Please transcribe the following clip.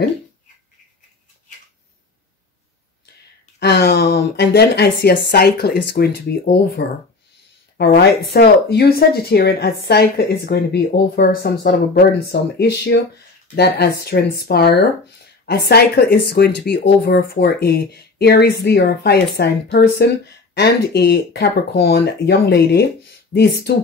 And then I see a cycle is going to be over. All right. So you Sagittarian, a cycle is going to be over, some sort of a burdensome issue that has transpired. A cycle is going to be over for a Aries, Leo, or a fire sign person and a Capricorn young lady. These two